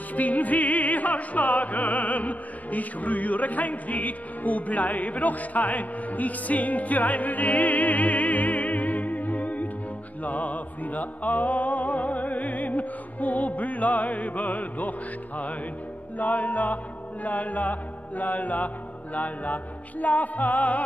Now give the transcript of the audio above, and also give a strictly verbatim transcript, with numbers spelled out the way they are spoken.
Ich bin wie erschlagen, ich rühre kein Glied, o bleibe doch Stein, ich sing dir ein Lied. Schlaf wieder ein, o bleibe doch Stein, la la, la la, la la, la la, schlaf ein.